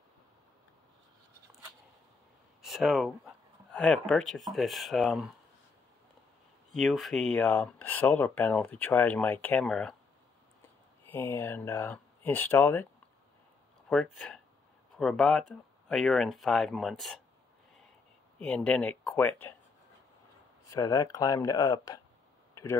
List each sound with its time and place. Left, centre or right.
2.6 s speech: centre
6.7 s speech: centre
11.1 s speech: centre
13.8 s speech: centre
18.4 s speech: centre
20.6 s speech: centre